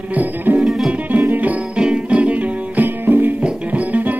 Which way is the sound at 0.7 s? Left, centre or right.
Centre.